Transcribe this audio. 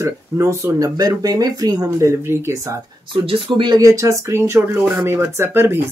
990 रुपए में free home delivery के साथ। सो जिसको भी लगे अच्छा स्क्रीनशॉट लो और हमें व्हाट्सएप पर भेज।